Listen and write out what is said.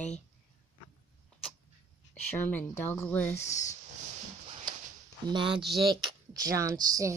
Sherman Douglas, Magic Johnson.